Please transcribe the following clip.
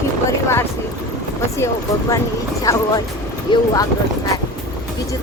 પરિવાર છે. પછી એવું ભગવાનની ઈચ્છા હોય એવું આગળ થાય. બીજું.